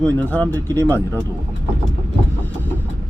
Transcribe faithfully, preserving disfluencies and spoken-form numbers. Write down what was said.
있는 사람들끼리만이라도.